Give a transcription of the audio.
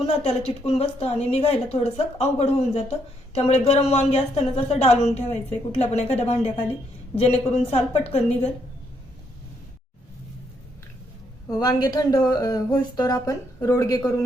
पुन्हा त्याला चिटकून बसतं आणि निघायला थोडंसं अवघड होऊन जातं. त्यामुळे गरम वांगे असतानाच असं डालून ठेवायचं आहे कुठल्या पण एखाद्या भांड्याखाली, जेणेकरून साल पटकन निघेल. वांगे थंड होईस्तोवर आपण रोडगे करून.